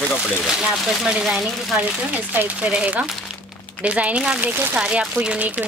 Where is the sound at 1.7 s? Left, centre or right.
Right.